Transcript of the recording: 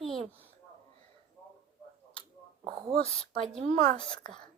Господи, маска.